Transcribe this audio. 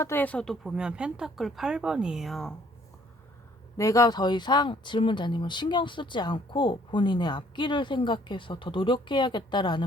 카드에서도 보면 펜타클 8번이에요. 내가 더 이상 질문자님을 신경 쓰지 않고 본인의 앞길을 생각해서 더 노력해야겠다라는.